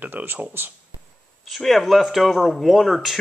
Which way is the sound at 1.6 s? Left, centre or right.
Centre.